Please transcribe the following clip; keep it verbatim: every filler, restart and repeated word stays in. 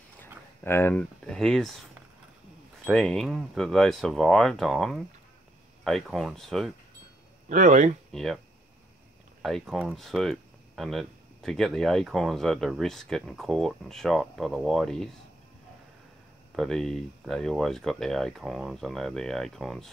And his thing that they survived on, acorn soup. Really? Yep. Acorn soup. And it, to get the acorns, they had to risk getting caught and shot by the whiteys. But he, they always got the acorns, and they had the acorn